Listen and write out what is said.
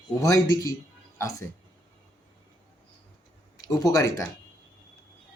উভয় দিকই আছে। উপকারিতা।